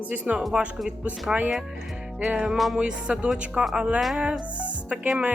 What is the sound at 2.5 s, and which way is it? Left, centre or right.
Music, centre.